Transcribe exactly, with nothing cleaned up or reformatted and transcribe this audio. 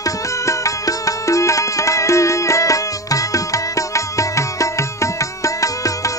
(no speech)